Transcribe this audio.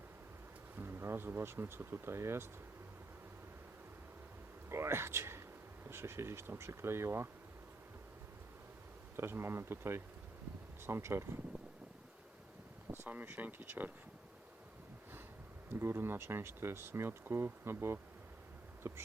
Dobra, zobaczmy, co tutaj jest. O, jeszcze się gdzieś tam przykleiła. Też mamy tutaj sam czerw. Samiusieńki czerw. Górna część to jest miodku, no bo to.